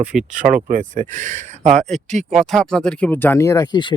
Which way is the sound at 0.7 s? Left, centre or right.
Right.